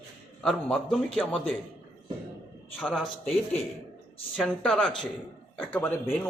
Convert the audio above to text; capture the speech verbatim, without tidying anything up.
আর মাধ্যমিকে আমাদের সারা স্টেটে সেন্টার আছে একেবারে ভেনু।